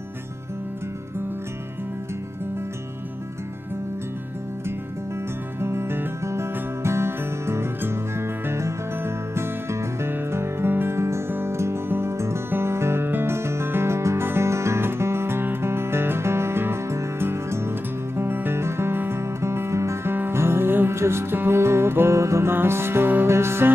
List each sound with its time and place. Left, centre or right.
5.6 s music: right
22.5 s music: right